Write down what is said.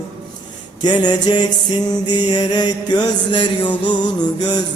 Geleceksin diyerek gözler yolunu göz.